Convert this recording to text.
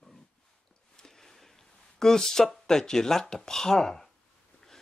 គឺសុទ្ធតែជាលទ្ធផល។